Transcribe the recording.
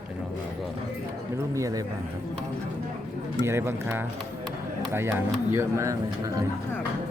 เป็นน้องเราก็ไม่รู้มีอะไรบ้างครับ มีอะไรบ้างคะหลายอย่างเนาะ เยอะมากเลยฮะ